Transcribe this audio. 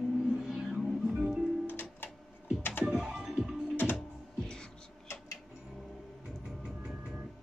(no speech)